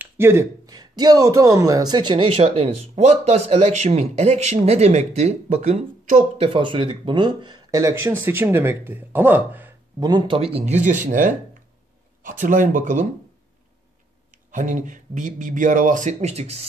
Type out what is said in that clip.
7. Diyaloğu tamamlayan seçeneği işaretleyiniz. What does election mean? Election ne demekti? Bakın, çok defa söyledik bunu. Election seçim demekti. Ama bunun tabi İngilizcesine hatırlayın bakalım. Hani bir ara bahsetmiştik.